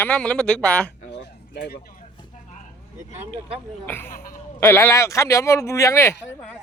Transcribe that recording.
มันเลยมาตึกป่า ได้ปะ เฮ้ยหลายๆคำเดียวมาเลี้ยงนี่ ใครมา